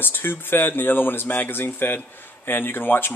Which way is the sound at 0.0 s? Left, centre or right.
Left.